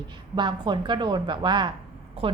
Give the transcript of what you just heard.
บางคนก็โดนแบบว่าคน